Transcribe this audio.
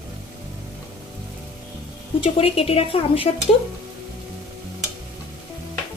কুচো করে কেটে রাখা আমসত্ত্ব।